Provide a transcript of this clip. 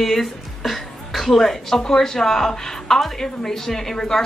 Is clutch. Of course, y'all, all the information in regards